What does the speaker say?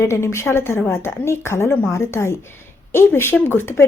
2 నిమిషాల తర్వాత నీ కలలు మారుతాయి. ఈ విషయం గుర్తుపెట్టు.